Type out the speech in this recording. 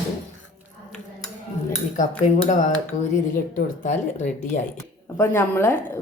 ഈ കപ്പയും കൂടെ കോരി ഇതിലിട്ട് കൊടുത്താൽ റെഡിയായി. അപ്പം നമ്മളെ